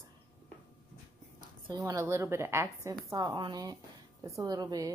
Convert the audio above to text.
So you want a little bit of accent salt on it, just a little bit.